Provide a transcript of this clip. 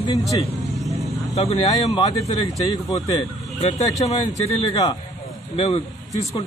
స్పందించి తగు న్యాయం బాధితులకు చేయకపోతే ప్రత్యక్షమైన చర్యలుగా మేము తీసుకుంటాం.